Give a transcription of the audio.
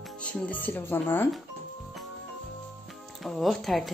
Şimdi sil o zaman. Oh, tertemiz.